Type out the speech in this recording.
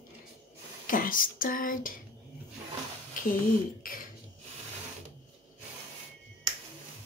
Custard cake.